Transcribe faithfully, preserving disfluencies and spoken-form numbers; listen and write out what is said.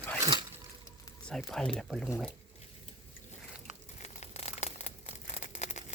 ไฟ สายไฟแหละปะลุงเลย